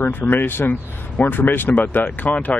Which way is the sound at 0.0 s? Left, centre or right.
Left.